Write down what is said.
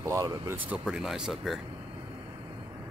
A lot of it, but it's still pretty nice up here.